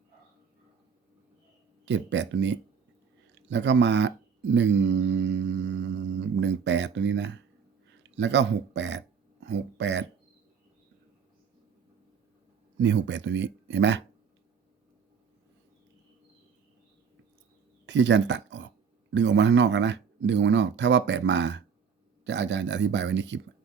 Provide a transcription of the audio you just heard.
78ตัวนี้ แล้วก็มา118ตัวนี้นะ แล้วก็68 68นี่68ตัวนี้เห็นไหม ที่อาจารย์ตัดออก ดึงออกมาข้างนอกแล้วนะดึงออกมานอก ถ้าว่า8มา จะอาจารย์จะอธิบายไว้ในคลิป